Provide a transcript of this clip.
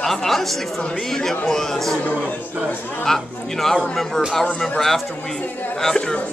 Honestly, for me, it was, I remember after.